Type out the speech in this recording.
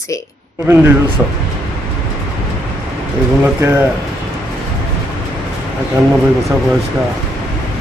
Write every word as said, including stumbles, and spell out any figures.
গোবিন্দ উৎসব এগুলোকে একানব্বই বছর বয়স্কা।